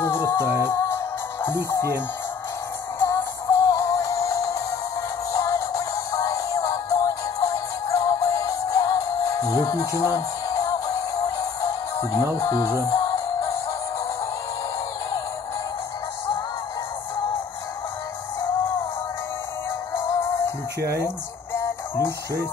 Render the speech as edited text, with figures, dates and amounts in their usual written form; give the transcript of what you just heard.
Возрастает. Плюс 7. Выключено. Сигнал хуже. Включаем. Плюс 6.